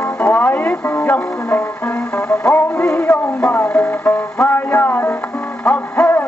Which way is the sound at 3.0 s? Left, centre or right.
Left.